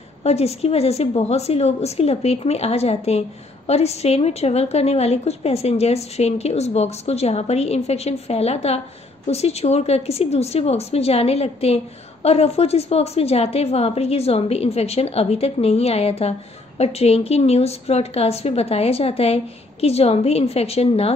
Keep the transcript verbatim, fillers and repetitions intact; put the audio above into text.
और जिसकी वजह से बहुत से लोग उसकी लपेट में आ जाते हैं। और इस ट्रेन में ट्रेवल करने वाले कुछ पैसेंजर्स ट्रेन के उस बॉक्स को जहाँ पर ये इन्फेक्शन फैला था उसे छोड़कर किसी दूसरे बॉक्स में जाने लगते हैं। और रफो जिस बॉक्स में जाते हैं वहाँ पर ये ज़ॉम्बी इन्फेक्शन अभी तक नहीं आया था। और ट्रेन की न्यूज़ ब्रॉडकास्ट में बताया जाता है कि ज़ॉम्बी इन्फेक्शन ना।